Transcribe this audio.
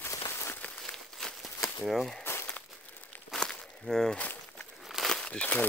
You know? Now, just trying